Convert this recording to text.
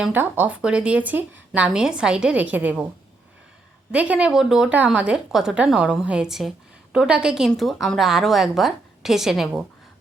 ফ্লেমটা অফ করে দিয়েছি, নামিয়ে সাইডে রেখে দেব। দেখে নেব ডোটা আমাদের কতটা নরম হয়েছে। ডোটাকে কিন্তু আমরা আরও একবার ঠেসে নেব।